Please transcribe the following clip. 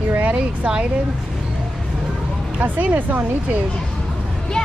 You ready? Excited? I've seen this on YouTube. Yeah.